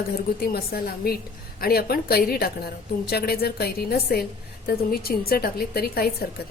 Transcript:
घरगुती मसाला, मीठ आणि आपण कैरी टाकणार आहोत. तुमच्याकडे जर कैरी नसेल तर तुम्ही चिंच टाकली तरी काहीच हरकत.